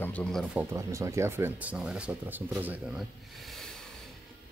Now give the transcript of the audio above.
Estamos a mudar um falo de transmissão aqui à frente, senão era só tração traseira, não é?